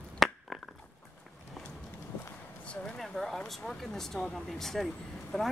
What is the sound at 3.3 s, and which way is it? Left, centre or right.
Speech, centre.